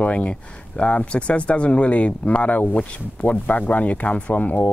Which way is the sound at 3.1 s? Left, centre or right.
Left.